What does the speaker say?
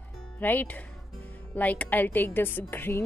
right? Like I'll take this green.